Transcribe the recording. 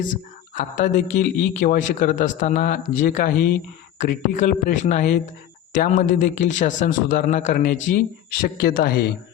आता देखील eKYC करत असताना जे काही क्रिटिकल प्रश्न आहेत, त्यामध्ये देखील शासन सुधारणा करण्याची शक्यता आहे.